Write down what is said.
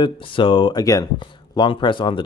So again, long press on the